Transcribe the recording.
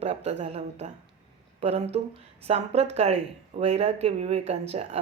प्राप्त झाला होता. परंतु सांप्रत काळी वैराग्य विवेकांच्या.